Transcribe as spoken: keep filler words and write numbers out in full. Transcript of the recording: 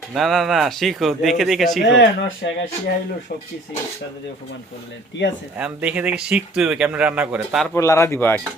না না না, শিখো, দেখে দেখে শিখো। নশাগা শিখাইলো সবকিছু উস্তাদের অপমান করলেন, ঠিক আছে। এখন দেখে দেখে শিখতে হবে কেমন রান্না করে, তারপর লাড়া দিবা।